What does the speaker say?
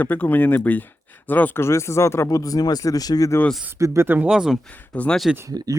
Пику мені не бий. Зразу скажу, якщо завтра буду знімати слідуще відео з підбитим глазом, то значить.